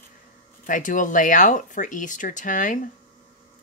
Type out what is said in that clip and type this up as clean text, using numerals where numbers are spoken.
If I do a layout for Easter time,